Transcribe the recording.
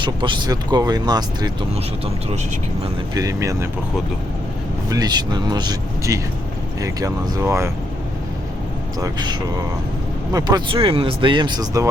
Що святковий настрій, тому що там трошечки в мене переміни, походу, в лічному житті, як я називаю. Так що ми працюємо, не здаємося здавати.